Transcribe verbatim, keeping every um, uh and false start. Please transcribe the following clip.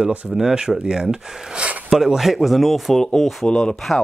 A lot of inertia at the end, but it will hit with an awful, awful lot of power.